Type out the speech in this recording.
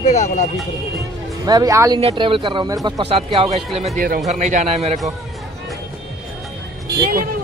मैं अभी all India travel कर रहा हूँ, मेरे पास प्रसाद क्या होगा इसके लिए मैं दे रहा हूँ, घर नहीं जाना है मेरे को। देखो।